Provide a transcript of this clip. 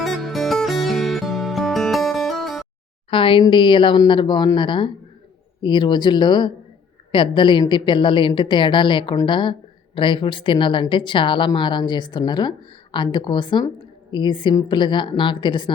Hi అండి, ఎలా ఉన్నారు? బాగున్నారా? ఈ రోజుల్లో పెద్దలు ఏంటి పిల్లలు ఏంటి తేడా లేకుండా డ్రై ఫ్రూట్స్ తినాలంటే చాలా మారం చేస్తున్నారు. అందుకోసం ఈ సింపుల్గా నాకు తెలిసిన.